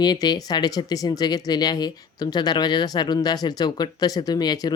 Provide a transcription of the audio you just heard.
मी येथे 36.5 इंच घेतलेले आहे. तुमचा दरवाजा जसा रुंद असेल चौकट तसे तुम्ही याची.